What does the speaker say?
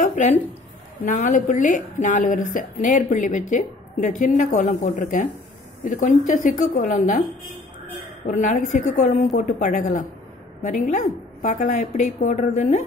Friends, 4 புள்ளி 4 வரிசை நேர் புள்ளி வச்சு இந்த சின்ன கோலம் போட்டிருக்கேன். இது கொஞ்சம் சிக்கு கோலம் தான். ஒரு நாளைக்கு சிக்கு கோலமும் போட்டு பழகலாம். வரீங்களா? பார்க்கலாம் எப்படி போடுறதுன்னு.